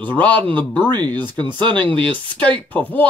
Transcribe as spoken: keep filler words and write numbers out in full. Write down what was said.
Riding the breeze concerning the escape of one.